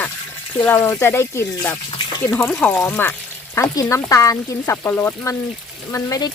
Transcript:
คือเราจะได้กลิ่นแบบกลิ่นหอมๆอ่ะ ทั้งกลิ่นน้ำตาลกลิ่นสับปะรดมันไม่ได้